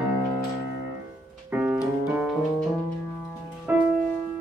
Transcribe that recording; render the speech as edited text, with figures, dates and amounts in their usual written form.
(no speech)